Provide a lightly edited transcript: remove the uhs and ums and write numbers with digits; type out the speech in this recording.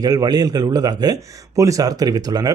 வளையல்கள் உள்ளதாக போலீசார் தெரிவித்துள்ளனர்.